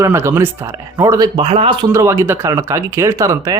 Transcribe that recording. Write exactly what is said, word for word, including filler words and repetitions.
ಇವರನ್ನ ಗಮನಿಸ್ತಾರೆ. ನೋಡೋದಕ್ಕೆ ಬಹಳ ಸುಂದರವಾಗಿದ್ದ ಕಾರಣಕ್ಕಾಗಿ ಕೇಳ್ತಾರಂತೆ.